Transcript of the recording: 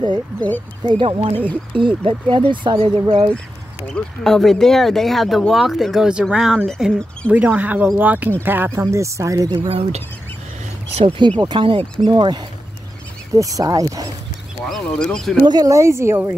They don't want to eat, but the other side of the road over there, they have the walk that goes around, and we don't have a walking path on this side of the road. So people kind of ignore this side. Well, I don't know. They don't see Look at Lazy over